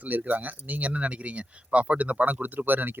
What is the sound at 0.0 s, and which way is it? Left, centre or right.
Speech, right.